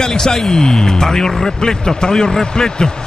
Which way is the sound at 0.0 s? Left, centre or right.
Centre.